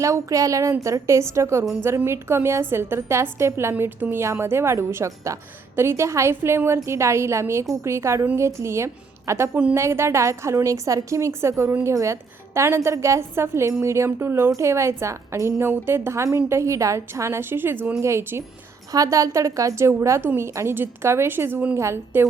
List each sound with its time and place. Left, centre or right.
0.0 s a woman's voice: right
18.9 s a woman's voice: right